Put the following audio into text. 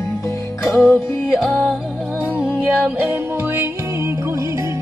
可比红艳的玫瑰。